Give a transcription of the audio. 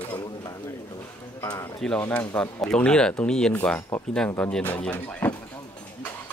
ตรงนู้นร้านอะไรตรงป้าอะไร ที่เรานั่งตอนตรงนี้แหละตรงนี้เย็นกว่าเพราะพี่นั่งตอนเย็นอะเย็น